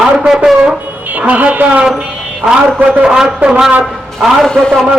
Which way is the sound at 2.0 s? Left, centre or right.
Centre.